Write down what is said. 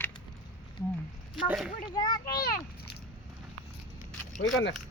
बापू कुठे गेला काय? होय का ना?